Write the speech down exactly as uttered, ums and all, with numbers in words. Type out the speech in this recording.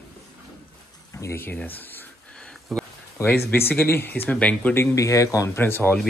ये देखिए तो गाइस बेसिकली इसमें बैंक्वेटिंग भी है, कॉन्फ्रेंस हॉल भी।